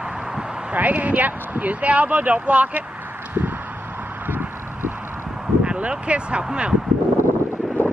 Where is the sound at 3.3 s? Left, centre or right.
Right.